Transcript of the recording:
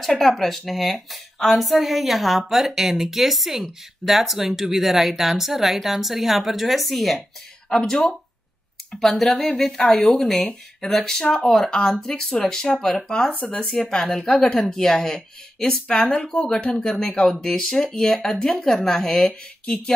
छठा प्रश्न है, आंसर है यहाँ पर N K. Singh. That's going to be the right answer. Right answer यहाँ पर जो है सी है। अब जो 15वें वित्त आयोग ने रक्षा और आंतरिक सुरक्षा पर 5 सदस्यीय पैनल का गठन किया है। इस पैनल को गठन करने का उद्देश्य यह अध्ययन करना है कि क्या